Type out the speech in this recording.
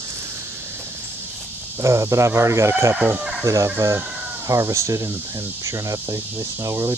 But I've already got a couple that I've harvested, and sure enough, they smell really